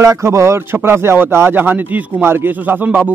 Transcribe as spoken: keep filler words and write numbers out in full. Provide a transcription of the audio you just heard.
बड़ा खबर छपरा से आवता, जहां नीतीश कुमार के सुशासन बाबू।